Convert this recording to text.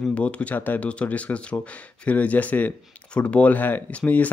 बहुत कुछ आता है दोस्तों, डिस्कस थ्रो, फिर जैसे फुटबॉल है, इसमें ये।